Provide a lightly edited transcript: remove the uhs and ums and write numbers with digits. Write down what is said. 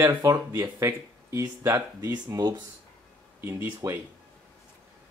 Therefore, the effect is that this moves in this way.